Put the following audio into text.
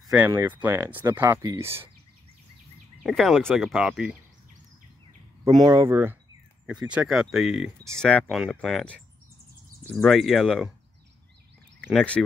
family of plants, the poppies. It kind of looks like a poppy. But moreover, if you check out the sap on the plant, it's bright yellow. And actually